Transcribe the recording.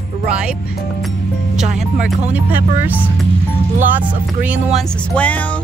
Ripe giant Marconi peppers, lots of green ones as well.